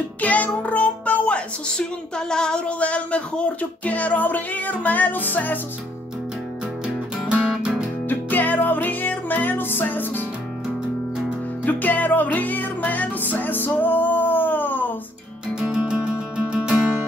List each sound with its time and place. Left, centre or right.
0.2 s music: left
1.7 s speech: centre; by 5.6 s left
8.1 s music: left
11.6 s music: left
15.6 s music: right